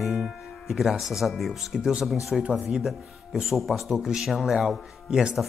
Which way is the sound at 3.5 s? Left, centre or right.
Centre.